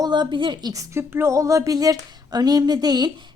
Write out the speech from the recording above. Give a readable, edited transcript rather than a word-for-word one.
Olabilir, x küplü olabilir. Önemli değil.